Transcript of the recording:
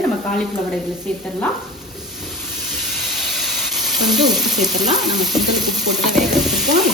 நம்ம காலிஃப்ளவர் இதில் சேர்த்துடலாம். கொஞ்சம் உப்பு சேர்த்துடலாம். நம்ம சுண்டலுக்கு உப்பு போட்டு தான் வேக வச்சுருக்கோம்.